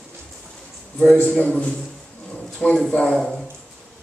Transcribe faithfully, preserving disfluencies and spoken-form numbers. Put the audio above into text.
Verse number twenty-five.